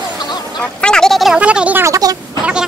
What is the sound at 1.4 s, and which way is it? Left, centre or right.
Speech, centre.